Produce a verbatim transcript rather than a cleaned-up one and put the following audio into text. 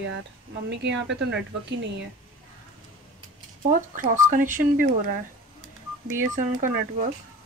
यार, मम्मी के यहाँ पे तो नेटवर्क ही नहीं है। बहुत क्रॉस कनेक्शन भी हो रहा है B S N L का नेटवर्क।